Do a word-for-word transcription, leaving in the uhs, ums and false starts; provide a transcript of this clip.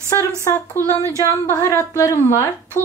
Sarımsak kullanacağım. Baharatlarım var. Pul